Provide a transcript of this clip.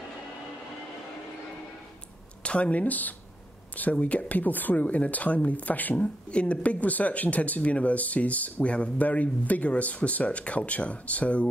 Timeliness. So we get people through in a timely fashion. In the big research-intensive universities, we have a very vigorous research culture. So